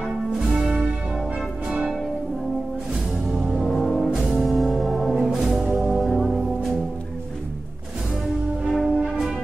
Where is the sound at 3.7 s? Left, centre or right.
Centre.